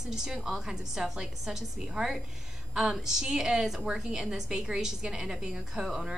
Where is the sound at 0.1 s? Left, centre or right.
Centre.